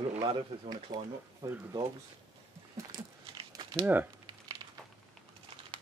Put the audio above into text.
Little ladder if you want to climb up, feed the dogs. Yeah.